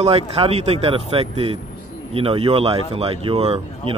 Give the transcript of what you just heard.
Like, how do you think that affected, you know, your life and like your,